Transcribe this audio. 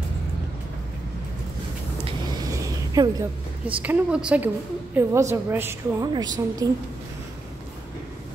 Here we go. This kind of looks like it was a restaurant or something.